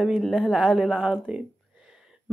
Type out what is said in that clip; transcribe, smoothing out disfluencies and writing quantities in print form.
بالله العلي العظيم.